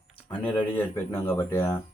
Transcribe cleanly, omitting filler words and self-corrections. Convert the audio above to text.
అన్నీ రెడీ చేసి పెట్టినాం కాబట్టి.